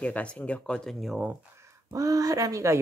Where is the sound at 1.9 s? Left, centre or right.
Right.